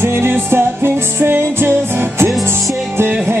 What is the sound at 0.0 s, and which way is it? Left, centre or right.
Music, right.